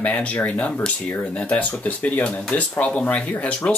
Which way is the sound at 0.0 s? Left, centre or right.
Left.